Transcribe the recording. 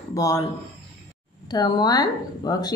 Ball. Term 1 worksheet.